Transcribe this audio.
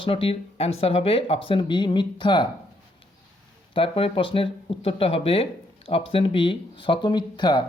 প্রশ্নটির অ্যান্সার হবে option B মিথ্যা। তারপরে প্রশ্নের উত্তরটা হবে অপশন বি শতমিথ্যা।